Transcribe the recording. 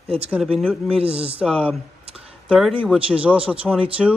It's going to be Newton meters is 30, which is also 22.